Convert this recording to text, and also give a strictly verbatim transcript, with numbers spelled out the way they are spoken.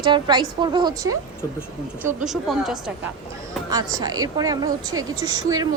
এটার প্রাইস পড়বে হচ্ছে চোদ্দোশো পঞ্চাশ। চোদ্দোশো পঞ্চাশ টাকা। আচ্ছা, এরপরে আমরা হচ্ছে কিছু শুয়ের।